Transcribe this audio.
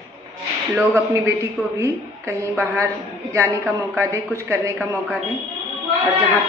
लोग अपनी बेटी को भी कहीं बाहर जाने का मौका दें, कुछ करने का मौका दें और जहाँ।